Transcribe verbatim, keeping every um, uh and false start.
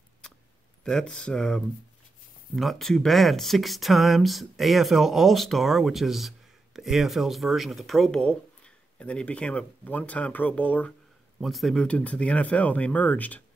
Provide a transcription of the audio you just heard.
That's um, not too bad. Six times A F L All-Star, which is the A F L's version of the Pro Bowl. And then he became a one-time Pro Bowler once they moved into the N F L and they merged.